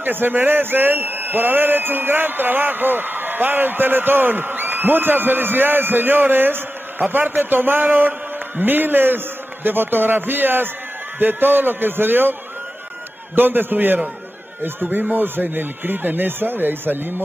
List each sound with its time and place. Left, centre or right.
0.0 s a man's voice: right